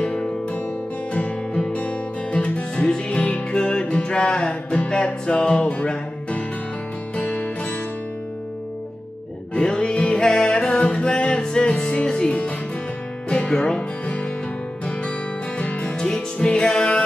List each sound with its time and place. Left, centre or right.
0.0 s music: centre
9.5 s music: centre